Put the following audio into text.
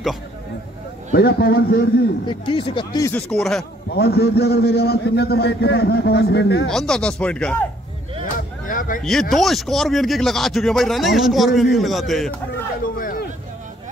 भैया पवन सेठ जी। 21-31 स्कोर है। पवन सेठ जी अगर मेरी आवाज सुनने तो माइक के पास है पवन सेठ जी। अंदर 10 पॉइंट का है। ये दो स्कॉर्पियन किक लगा चुके हैं भाई, running scorpion kick लगाते हैं।